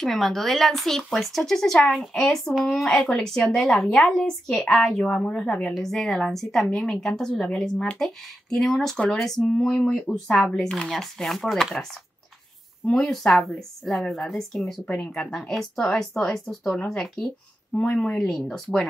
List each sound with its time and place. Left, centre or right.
0.0 s a woman's voice: centre